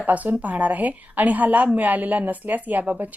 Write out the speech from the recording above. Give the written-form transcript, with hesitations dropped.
तपासून पाहणार आहे आणि हा लाभ मिळालेला नसल्यास याबाबत.